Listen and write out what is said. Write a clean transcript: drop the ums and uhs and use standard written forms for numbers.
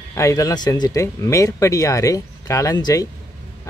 இதெல்லாம் செஞ்சுட்டு மேற்படியாரே களஞ்சை.